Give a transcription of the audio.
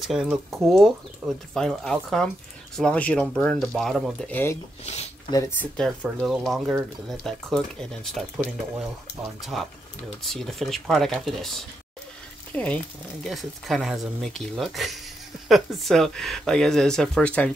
It's going to look cool with the final outcome. As long as you don't burn the bottom of the egg. Let it sit there for a little longer, let that cook, and then start putting the oil on top. You'll see the finished product after this. Okay, I guess it kind of has a Mickey look. So, like I said, it's the first time.